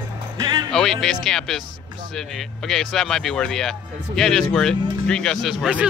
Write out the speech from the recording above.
Oh wait, Base Camp is Sydney. Okay, so that might be worthy, yeah. Yeah, it is worthy. Green Ghost is worthy.